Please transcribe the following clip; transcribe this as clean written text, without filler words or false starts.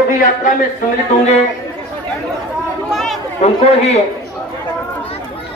भी यात्रा में सम्मिलित होंगे उनको ही।